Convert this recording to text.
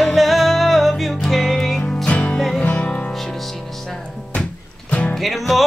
Love you came too late. Should've seen the sign. Painted more.